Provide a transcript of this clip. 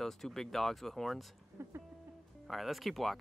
Those two big dogs with horns. All right, let's keep walking.